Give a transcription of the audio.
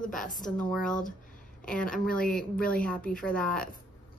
The best in the world, and I'm really, really happy for that.